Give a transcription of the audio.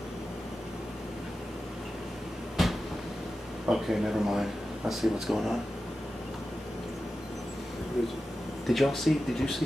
Okay, never mind. I see what's going on. Did y'all see? Did you see?